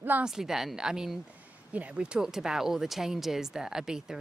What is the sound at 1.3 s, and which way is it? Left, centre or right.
Speech, centre.